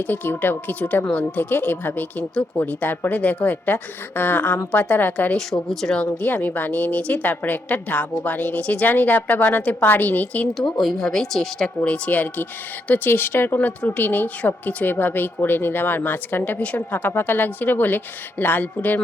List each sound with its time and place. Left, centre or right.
0.0 s speech: left
5.5 s speech: centre
6.1 s speech: centre
10.7 s speech: centre
11.8 s speech: centre